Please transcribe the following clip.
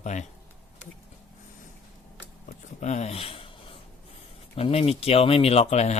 ไป กดเข้าไป มันไม่มีเกลียวไม่มีล็อกอะไรนะ